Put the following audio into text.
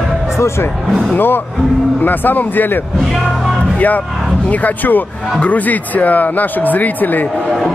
Слушай, но на самом деле я не хочу грузить наших зрителей.